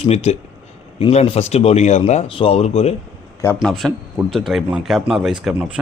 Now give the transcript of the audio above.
Smith England first பவுலிங்காக இருந்தால், so அவருக்கு ஒரு கேப்டன் ஆப்ஷன் கொடுத்து ட்ரை பண்ணலாம். Captain or vice captain option.